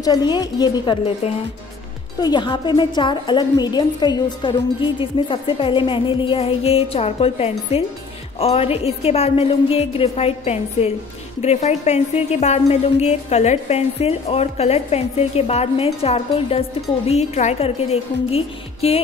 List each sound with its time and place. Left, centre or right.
0.0 s a woman's voice: centre